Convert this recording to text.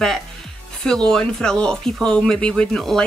Bit full on for a lot of people, maybe wouldn't like.